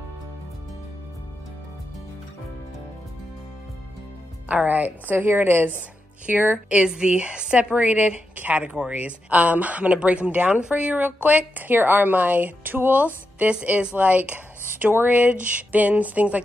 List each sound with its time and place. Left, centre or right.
4.5 s a woman's voice: right